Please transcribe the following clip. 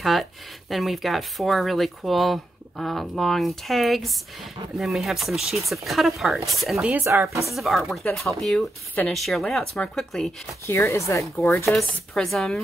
Cut. Then we've got four really cool long tags, and then we have some sheets of cut-aparts, and these are pieces of artwork that help you finish your layouts more quickly. Here is that gorgeous prism.